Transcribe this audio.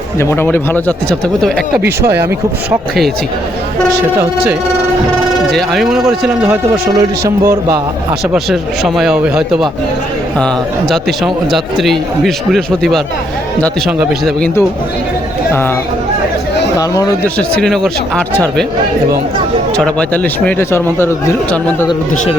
যে মোটামুটি ভালো যাত্রী চাপ থাকবে। তো একটা বিষয় আমি খুব শখ খেয়েছি, সেটা হচ্ছে যে আমি মনে করেছিলাম যে হয়তোবা 16ই ডিসেম্বর বা আশেপাশের সময় হবে, হয়তোবা যাত্রী বৃহস্পতিবার যাত্রী সংখ্যা বেশি থাকবে, কিন্তু লালমোহনের উদ্দেশ্যে শ্রীনগর 8 ছাড়বে এবং 6টা 45 মিনিটে চরমন্তাজের উদ্দেশ্যে।